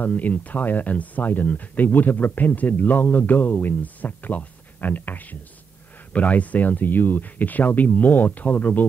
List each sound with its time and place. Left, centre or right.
0.0 s speech: left